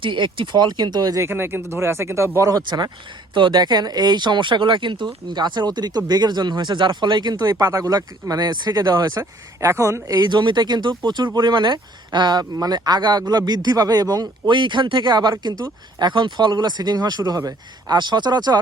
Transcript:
একটি ফল কিন্তু এই যে এখানে কিন্তু ধরে আছে, কিন্তু বড় হচ্ছে না। তো দেখেন এই সমস্যাগুলো কিন্তু গাছের অতিরিক্ত বেগের জন্য হয়েছে, যার ফলে কিন্তু এই পাতাগুলো মানে ছেঁটে দেওয়া হয়েছে। এখন এই জমিতে কিন্তু প্রচুর পরিমাণে মানে আগাগুলো বৃদ্ধি পাবে এবং ওইখান থেকে আবার কিন্তু এখন ফলগুলো সেটিং হওয়া শুরু হবে। আর সচরাচর।